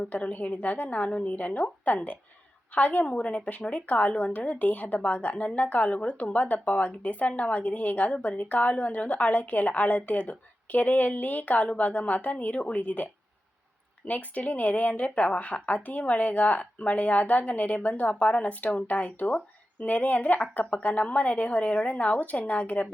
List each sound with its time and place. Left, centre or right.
0.1 s speech: left
14.1 s speech: left